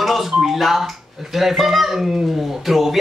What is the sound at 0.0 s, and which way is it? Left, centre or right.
Speech, centre.